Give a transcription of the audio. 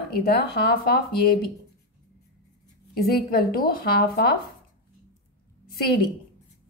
இதை half of AB is equal to half of CD.